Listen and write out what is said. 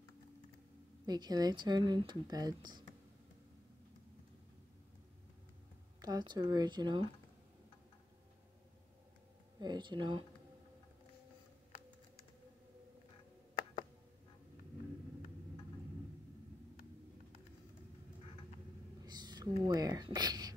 Wait, can they turn into beds? That's original. Original. I swear.